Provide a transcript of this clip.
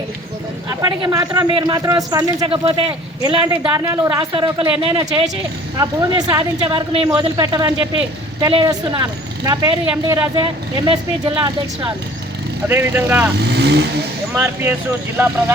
అప్పటికి మాత్రం మీరు మాత్రం స్పందించకపోతే ఇలాంటి ధర్నాలు, రాస్తారోకలు ఎన్నైనా చేసి ఆ భూమి సాధించే వరకు మేము వదిలిపెట్టమని చెప్పి తెలియజేస్తున్నాను. నా పేరు ఎండి రజా, ఎంఎస్పీ జిల్లా అధ్యక్షురాలు. అదేవిధంగా ఎంఆర్పిఎస్ జిల్లా ప్రధాన.